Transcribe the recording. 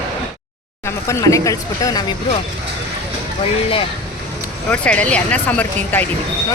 ನಮ್ಮಪ್ಪನ ಮನೆ ಕಳಿಸ್ಬಿಟ್ಟು ನಾವಿಬ್ಬರು ಒಳ್ಳೆ ರೋಡ್ ಸೈಡಲ್ಲಿ ಅನ್ನ ಸಾಂಬಾರು ತಿಂತಾ ಇದ್ದೀವಿ.